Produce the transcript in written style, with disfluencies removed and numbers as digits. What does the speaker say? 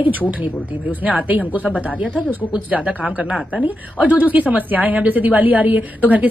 कि झूठ नहीं बोलती भाई। उसने आते ही हमको सब बता दिया था कि उसको कुछ ज्यादा काम करना आता नहीं और जो जो उसकी समस्याएं हैं, जैसे दिवाली आ रही है तो घर के।